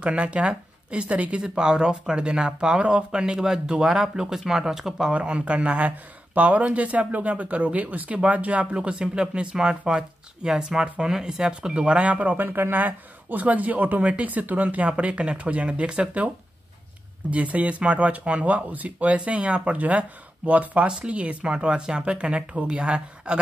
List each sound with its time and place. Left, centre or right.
0.0 s speech: right; by 5.1 s centre
5.1 s speech: right
12.4 s speech: right
17.3 s speech: right